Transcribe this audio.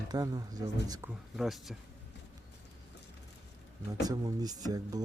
Антенну заводську. Здрасте. На цьому місці як було.